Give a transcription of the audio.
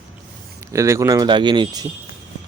এ দেখুন, আমি লাগিয়ে নিচ্ছি।